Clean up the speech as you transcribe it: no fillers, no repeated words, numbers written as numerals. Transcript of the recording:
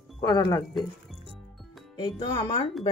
করা লাগবে। এই তো আমার।